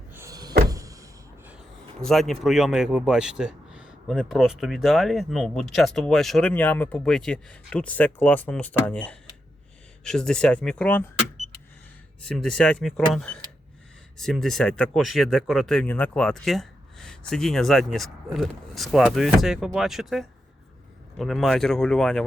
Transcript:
Задні пройоми, як ви бачите, вони просто в ідеалі. Ну, бо часто буває, що ремнями побиті. Тут все в класному стані. 60 мікрон, 70 мікрон, 70. Також є декоративні накладки. Сидіння задні складуються, як ви бачите. Вони мають регулювання.